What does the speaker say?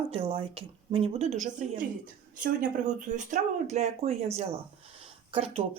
Лайки. Мені буде дуже приємно. Привіт! Сьогодні я приготую страву, для якої я взяла картоплю.